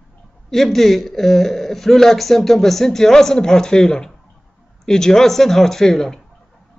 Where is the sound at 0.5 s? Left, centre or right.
Centre.